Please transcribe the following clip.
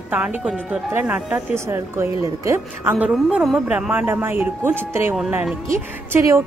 தாண்டி கொஞ்சம் தூரத்தில் நட்டாத்தீஸ்வரர் கோயில் இருக்குது. அங்கே ரொம்ப ரொம்ப பிரம்மாண்டமாக இருக்கும் சித்திரை 1 அன்னைக்கு. சரி, ஓகே.